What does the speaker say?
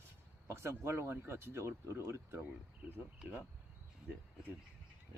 막상 구하려고 하니까 진짜 어렵더라고요. 그래서 제가 이제 하여튼.